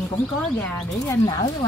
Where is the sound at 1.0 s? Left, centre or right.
Left.